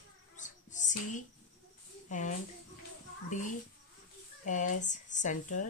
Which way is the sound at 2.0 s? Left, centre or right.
Left.